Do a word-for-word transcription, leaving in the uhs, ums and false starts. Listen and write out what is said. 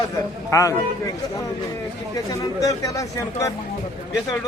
हा. त्याच्यानंतर त्याला शेणखत, बेसल.